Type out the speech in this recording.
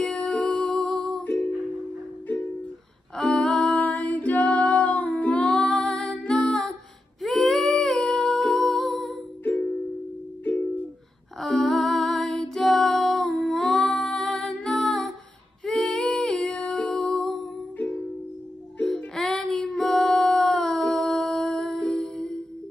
You. I don't wanna be you. I don't wanna be you anymore.